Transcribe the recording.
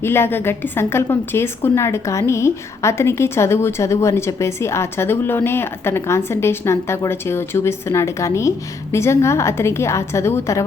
ఇలాగ గట్టి సంకల్పం చేసుకున్నాడు. కానీ అతనికి చదువు చదువు అని చెప్పేసి ఆ చదువులోనే తన కాన్సన్ట్రేషన్ అంతా కూడా చూపిస్తున్నాడు. కానీ నిజంగా అతనికి ఆ చదువు తర్వాత.